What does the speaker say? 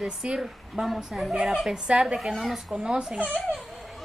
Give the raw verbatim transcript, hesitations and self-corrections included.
Decir, vamos a enviar, a pesar de que no nos conocen.